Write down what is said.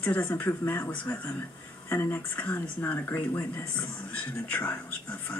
Still doesn't prove Matt was with him. And an ex-con is not a great witness. Well, this isn't a trial. It's about